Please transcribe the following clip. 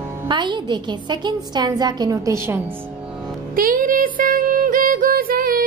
आइए देखें second stanza के नोटेशंस। तेरे संग गुजर।